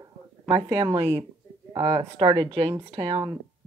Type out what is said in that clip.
My family started Jamestown.